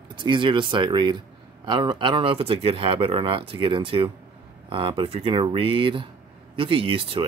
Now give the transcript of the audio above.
It's easier to sight read. I don't know if it's a good habit or not to get into, but if you're going to read, you'll get used to it.